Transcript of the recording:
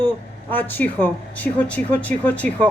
A cicho, cicho, cicho, cicho, cicho.